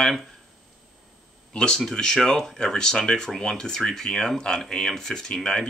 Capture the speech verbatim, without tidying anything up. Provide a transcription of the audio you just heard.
Listen to the show every Sunday from one to three P M on A M fifteen ninety.